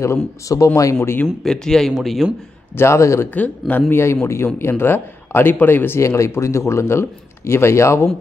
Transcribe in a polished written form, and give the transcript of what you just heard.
சுபமாய் முடியும், வெற்றியாய் முடியும், ஜாதகருக்கு நன்மையாய் முடியும் என்ற அடிப்படை விஷயங்களை புரிந்து கொள்ளுங்கள். இவை யாவும்.